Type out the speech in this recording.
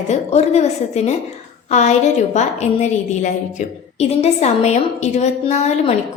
ഒരു ദിവസത്തിന് 1000 രൂപ എന്ന രീതിയിലായിരിക്കും. ഇതിന്റെ സമയം 24 മണിക്കൂർ.